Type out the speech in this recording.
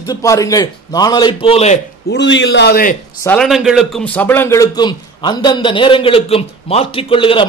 பாருங்கள். நாணலை போல உறுதியில்லாத சலனங்களுக்கும் சபலங்களுக்கும் அந்தந்த நேரங்களுக்கும் மாற்றிக்கொள்ளுகிற.